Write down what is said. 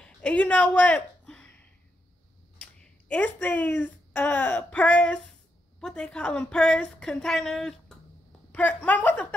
And you know what? It's these purse, what they call them, purse containers. Mom, what the